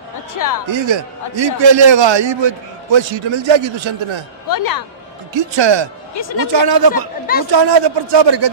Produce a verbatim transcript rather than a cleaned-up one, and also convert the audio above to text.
अच्छा। ठीक है, ईब के लेगा, ईब कोई सीट मिल जाएगी दुष्यंत ने? कौन? किस है? उचाना तो उचाना तो पर्चा भर के।